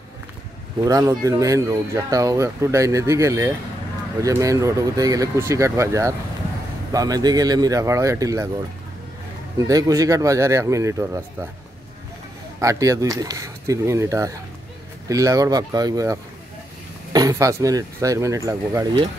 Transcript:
Burhanuddin main road যেটা, ও একটু ডাইনে দি গেলে, ওই যে মেইন রোড, ওতে গেলে কুশিঘাট বাজার, বামে দি গেলে মিরাপাড়া অইয়া টিল্লাগড়। কিন্তু এই কুশিঘাট বাজার 1 মিনিটর রাস্তা, আটিয়া 2-3 মিনিট। আর টিল্লাগড় বাক্কা অইব 5 মিনিট, 4 মিনিট লাগবো গাড়িয়ে।